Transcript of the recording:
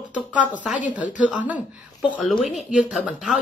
កតសៃយើងត្រូវធ្វើអស់ហ្នឹងពុករលួយនេះយើងត្រូវបន្ថយ។